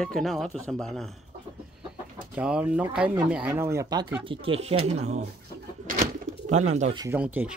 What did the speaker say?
Cái nó ở tụi sân bàn à cho nó cái mẹ mẹ nó giờ bác cứ chia sẻ thế nào bác làm đầu sử dụng chỉ.